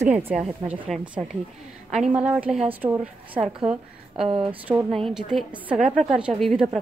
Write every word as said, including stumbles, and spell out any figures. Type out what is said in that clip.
घ्यायचे आहेत माझ्या फ्रेंड्ससाठी आणि मला वाटलं ह्या स्टोअरसारखं स्टोअर नाही जिथे सगळ्या प्रकारच्या विविध प्रकार.